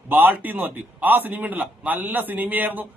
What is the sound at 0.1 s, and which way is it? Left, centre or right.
Speech, right.